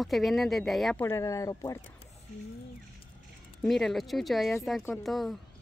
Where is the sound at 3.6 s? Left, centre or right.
Centre.